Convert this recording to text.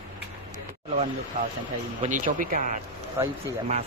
ระวันลูกขาวแสนชัย วันนี้ชกพิกัด 124 มา